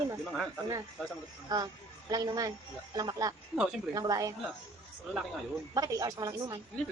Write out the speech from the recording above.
Lima nga. Lima. Para sa Ah, walang inuman. Wala. Walang bakla. No, siyempre. Walang babae. Wala. Lalaki nga yun. Bakit 3 hours kung walang inuman? Hindi.